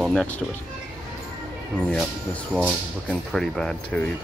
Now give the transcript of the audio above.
Next to it. Yep, this wall is looking pretty bad too. You